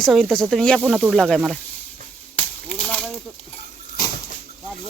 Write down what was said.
जसं होईल तसं तुम्ही या पुन्हा तूड लागाय मला.